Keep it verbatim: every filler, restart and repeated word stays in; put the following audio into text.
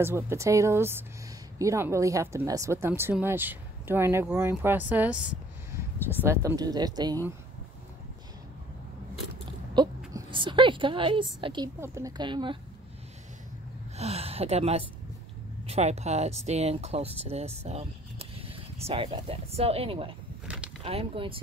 With potatoes, you don't really have to mess with them too much during their growing process. Just let them do their thing. Oh, sorry guys, I keep bumping the camera. I got my tripod stand close to this, so sorry about that. So anyway, I am going to